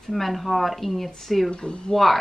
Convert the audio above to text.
men har inget sug. Why?